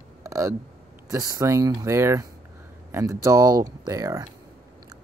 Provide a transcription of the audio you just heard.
This thing there, and the doll there.